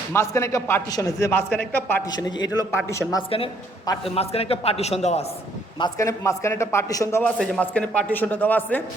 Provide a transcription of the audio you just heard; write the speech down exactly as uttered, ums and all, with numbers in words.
মাঝখানে একটা পার্টিশন আছে, যে মাঝখানে একটা পার্টিশন, এই যে এটা হলো পার্টিশন, মাঝখানে মাঝখানে একটা পার্টিশন দেওয়া আছে, মাঝখানে মাঝখানে একটা পার্টিশন দেওয়া আছে, যে মাঝখানে পার্টিশনটা দেওয়া আছে।